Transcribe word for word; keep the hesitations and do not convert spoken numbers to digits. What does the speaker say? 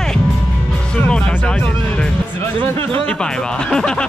苏梦强加一点，对，十分，一百吧。